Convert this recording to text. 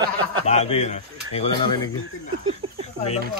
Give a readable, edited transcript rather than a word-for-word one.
Bago yun ah. Ngayon ko na narinig yun. Main.